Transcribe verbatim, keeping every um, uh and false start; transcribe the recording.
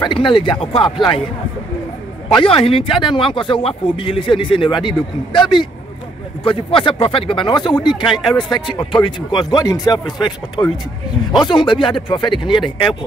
Prophetic knowledge a ɔkɔ apply yɛ. Ɔyɛ ɔhene nti adan no wankɔ sɛ wafa obi yere sɛ ne sɛ na Awurade bɛkum. Dabi, because before sɛ prophetic bɛba na ɔsɛ wodi kan respect authority, because God himself respects authority. Ɔsɛ ho baabi ade prophetic no yɛ den ɛkɔ.